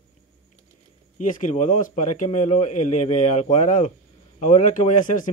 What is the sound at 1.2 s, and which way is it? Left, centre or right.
A man's voice, left.